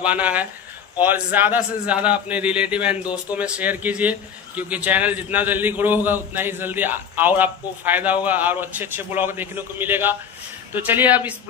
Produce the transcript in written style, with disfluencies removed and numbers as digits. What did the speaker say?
दबाना है और ज़्यादा से ज़्यादा अपने रिलेटिव एंड दोस्तों में शेयर कीजिए, क्योंकि चैनल जितना जल्दी ग्रो होगा उतना ही जल्दी और आपको फ़ायदा होगा और अच्छे अच्छे ब्लॉग देखने को मिलेगा। तो चलिए अब इस।